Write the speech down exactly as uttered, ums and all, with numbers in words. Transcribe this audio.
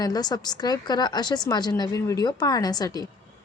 Subscribe करा असेच माझे नवीन व्हिडिओ पाहण्यासाठी.